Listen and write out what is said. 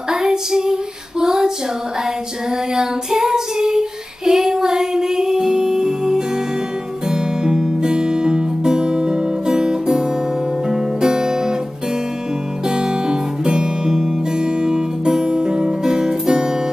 爱情，我就爱这样贴近，因为你。